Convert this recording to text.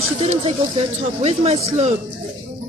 She didn't take off her top. Where's my slope?